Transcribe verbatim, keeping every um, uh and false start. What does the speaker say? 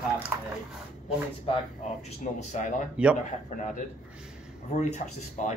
Have a one litre bag of just normal saline, Yep. no heparin added. I've already attached the spike.